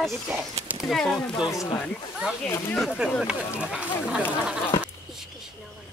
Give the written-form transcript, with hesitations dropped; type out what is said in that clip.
意識しながら。